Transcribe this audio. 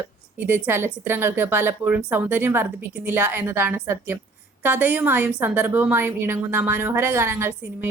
ഇത് ചലച്ചിത്രങ്ങൾക്ക് പലപ്പോഴും സൗന്ദര്യം വർദ്ധിപ്പിക്കുന്നില്ല എന്നതാണ് സത്യം. കഥയുമായും സന്ദർഭവുമായും ഇണങ്ങുന്ന മനോഹര ഗാനങ്ങൾ സിനിമ.